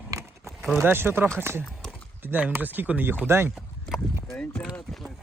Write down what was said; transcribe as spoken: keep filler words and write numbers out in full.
Проведеш що трохи чи? Піде, він вже скільки не їхав, день? Та він вчора такий.